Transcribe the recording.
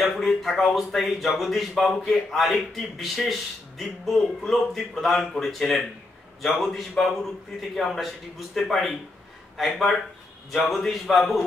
মায়াপুরে থাকা অবস্থায় জগদীশ বাবুকে আরেকটি বিশেষ দিব্য উপলব্ধি প্রদান করেছিলেন। জগদীশ বাবুর উক্তি থেকে আমরা সেটি বুঝতে পারি। একবার জগদীশ বাবু